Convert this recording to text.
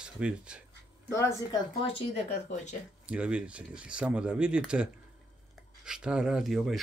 Vidite. Dolazi kad hoće, ide kad hoće. Jel vidite, ljudi, samo da vidite šta radi ovaj.